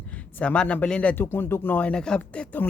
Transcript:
สามารถนำไปเล่นได้ทุกหุ้นทุกนอยนะครับ แต่ต้อง